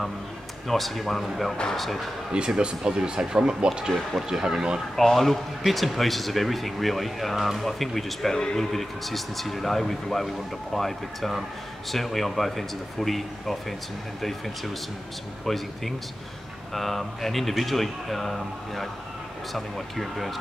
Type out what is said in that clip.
Nice to get one under the belt, as I said. You said there was some positives to take from it. What did you have in mind? Oh, look, bits and pieces of everything, really. I think we just battled a little bit of consistency today with the way we wanted to play, but certainly on both ends of the footy, offence and defence, there was some pleasing things. And individually, something like Kieran Burns'